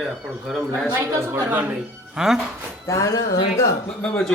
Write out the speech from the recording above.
પણ ગરમ લાય ભાઈ તો શું કરવાનું? નહીં. હા. તારે હળગ.